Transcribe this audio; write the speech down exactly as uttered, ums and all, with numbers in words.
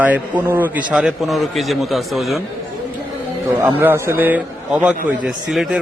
প্রায় পনেরো কি সাড়ে পনেরো কেজির মতো আছে ওজন। তো আমরা আসলে অবাক হই যে সিলেটের।